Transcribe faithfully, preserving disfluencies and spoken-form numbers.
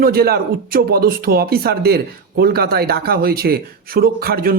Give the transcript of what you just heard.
জেলার উচ্চ পদস্থ অফিসারদের কলকাতায় ডাকা হয়েছে সুরক্ষার জন্য।